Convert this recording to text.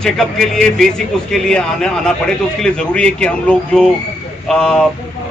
checkup के लिए, basic उसके लिए आना पड़े, तो उसके लिए ज़रूरी है कि हम लोग जो